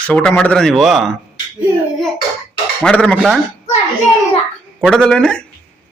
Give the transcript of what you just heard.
So ಊಟ ಮಾಡಿದ್ರ ನೀವು? ಮಾಡಿದ್ರ ಮಕ್ಕಳ? ಕೊಡೋದಲ್ಲೇನೆ?